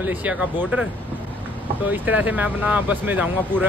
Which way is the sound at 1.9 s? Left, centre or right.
Centre.